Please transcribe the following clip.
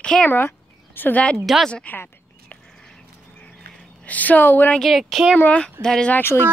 Camera so that doesn't happen. So when I get a camera that is actually